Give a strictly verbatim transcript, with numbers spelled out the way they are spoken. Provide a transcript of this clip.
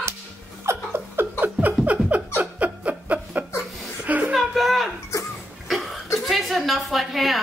It's not bad. It tastes enough like ham.